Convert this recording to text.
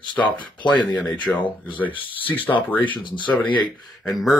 stopped playing the NHL because they ceased operations in 78 and